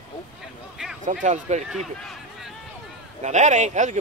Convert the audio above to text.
Sometimes it's better to keep it. Now that's a good.